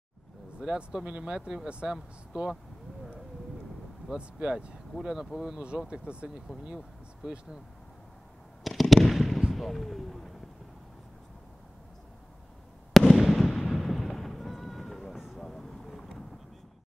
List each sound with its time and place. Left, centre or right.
0.6 s speech: centre
4.1 s speech: centre
5.0 s speech: centre
5.9 s speech: right
8.6 s fireworks: centre
9.5 s artillery fire: centre
12.9 s fireworks: centre
13.6 s artillery fire: centre
15.3 s vehicle: centre